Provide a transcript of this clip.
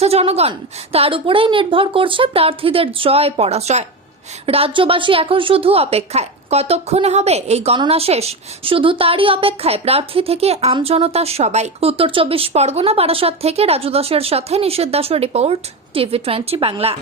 জনগণ, তার উপরেই নির্ভর করছে প্রার্থীদের জয় পরাজয়। রাজ্যবাসী এখন শুধু অপেক্ষায়, কতক্ষণে হবে এই গণনা শেষ, শুধু তারই অপেক্ষায় প্রার্থী থেকে আমজনতা সবাই। উত্তর 24 পরগনা বারাসাত থেকে রাজু দাসের সাথে নিষেধ দাসের report, TV20 Bangla.